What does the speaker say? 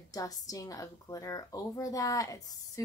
Dusting of glitter over that. It's